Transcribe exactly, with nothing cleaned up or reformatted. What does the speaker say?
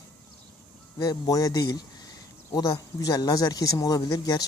Ve boya değil. O da güzel, lazer kesim olabilir. Gerçekten.